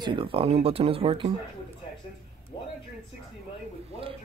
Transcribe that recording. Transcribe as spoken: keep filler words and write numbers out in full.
See, the volume button is working.